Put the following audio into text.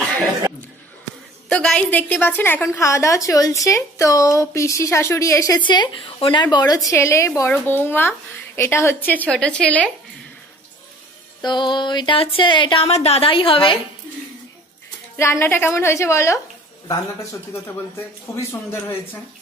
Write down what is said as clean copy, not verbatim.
তো গাইস দেখতে পাচ্ছেন এখন খাওয়া দাওয়া চলছে। তো পিসি শাশুড়ি এসেছে, ওনার বড় ছেলে, বড় বৌমা, এটা হচ্ছে ছোট ছেলে। তো এটা আমার দাদাই হবে। রান্নাটা কেমন হয়েছে বলো? রান্নাটা সত্যি কথা বলতে খুবই সুন্দর হয়েছে।